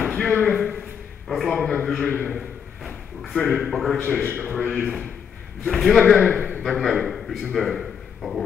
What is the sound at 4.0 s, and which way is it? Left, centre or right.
Speech, left.